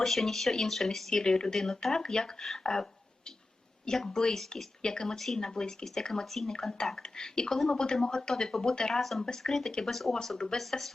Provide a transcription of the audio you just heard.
Що ніщо інше не зцілює людину так, як близькість, як емоційна близькість, як емоційний контакт. І коли ми будемо готові побути разом без критики, без осуду, без